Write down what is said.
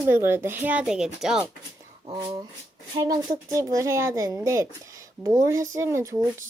그래도 해야 되겠죠? 해명 특집을 해야 되는데 뭘 했으면 좋을지.